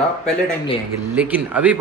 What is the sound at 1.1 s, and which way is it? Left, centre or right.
Speech, centre.